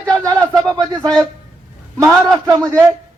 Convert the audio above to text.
झाला सभापती साहेब, महाराष्ट्रामध्ये.